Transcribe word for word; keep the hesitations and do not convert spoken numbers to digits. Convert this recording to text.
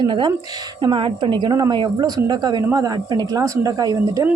அதை நம்ம ஆட் பண்ணிக்கணும். நம்ம எவ்வளோ சுண்டக்காய் வேணுமோ அதை ஆட் பண்ணிக்கலாம். சுண்டைக்காய் வந்துட்டு.